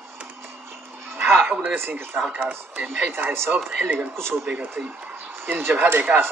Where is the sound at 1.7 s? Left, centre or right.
Right.